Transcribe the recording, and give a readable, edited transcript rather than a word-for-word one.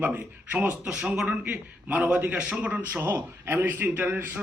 সমস্ত সংগঠনকে, মানবাধিকার সংগঠন সহ অ্যামনেস্টি ইন্টারন্যাশনাল।